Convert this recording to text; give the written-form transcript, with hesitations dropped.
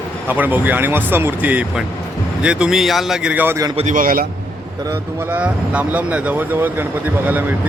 आपण बघूया. आणि मस्त मूर्ती आहे ही पण. जे तुम्ही याल ना गिरगावात गणपती बघायला, तर तुम्हाला लांब लांब नाही, जवळजवळच गणपती बघायला मिळतील.